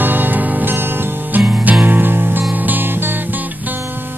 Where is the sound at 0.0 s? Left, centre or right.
Right.